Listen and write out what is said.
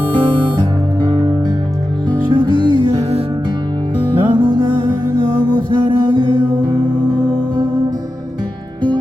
자기야, 너무나 너무 사랑해요.